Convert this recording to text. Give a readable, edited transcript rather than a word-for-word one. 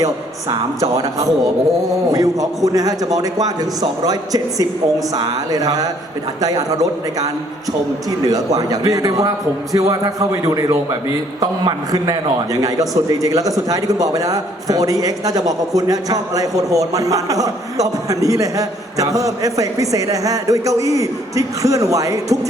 ยว 3 จอนะครับผม โอ้โห วิวของคุณนะฮะจะมองได้กว้างถึง 270 องศาเลยนะฮะเป็นอัตราอรรถรสในการชมที่เหนือกว่าอย่าง เรียกได้ แน่นอน ว่าผมเชื่อว่าถ้าเข้าไปดูในโรงแบบนี้ต้องมันขึ้นแน่นอน ยังไงก็สุดจริง ๆ แล้วก็สุดท้ายที่คุณบอกไปแล้ว 4DX น่าจะเหมาะกับคุณนะชอบอะไรโหดๆ มันๆ ก็ต้องแบบนี้เลยฮะ จะเพิ่มเอฟเฟกต์พิเศษนะฮะ ด้วยเก้าอี้ที่เคลื่อนไหวทุก